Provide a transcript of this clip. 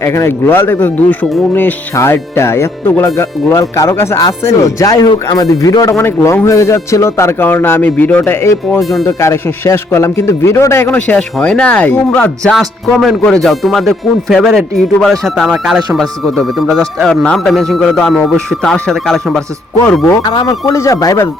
এখানে গ্লোয়াল দেখতে 259টা, এতগুলা গ্লোয়াল কারো কাছে আসেনি। যাই হোক, আমাদের ভিডিওটা অনেক লং হয়ে যাচ্ছিল, তার কারণে আমি ভিডিওটা এই পর্যন্ত কারেকশন শেষ করলাম। কিন্তু ভিডিওটা এখনো শেষ হয় নাই। তোমরা জাস্ট কমেন্ট করে যাও তোমাদের কোন ফেভারিট ইউটিউবারের সাথে আমার কালেকশন ভার্সেস করতে হবে। তোমরা জাস্ট নামটা মেনশন করে দাও, আমি অবশ্যই তার সাথে কালেকশন ভার্সেস করব। আর আমার কলিজা ভাই।